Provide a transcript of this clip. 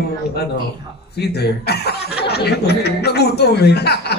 Ano, feeder. Nagutom eh.